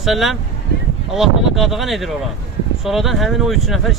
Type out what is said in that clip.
Səlləm Allah Taala qadağan edir ora. Sonradan həmin o üç nəfər.